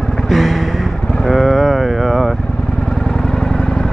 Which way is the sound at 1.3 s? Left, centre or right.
Centre.